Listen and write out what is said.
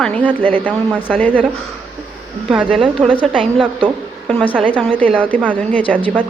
पाणी घातलेलं आहे, त्यामुळे मसाले जरा भाजायला थोडासा टाईम लागतो, पण मसाले चांगले तेलावरती भाजून घ्यायचे, अजिबात.